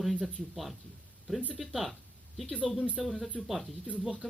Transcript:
Організацію партії. В принципі, так. Тільки за одну місцеву організацію партії, тільки за двох.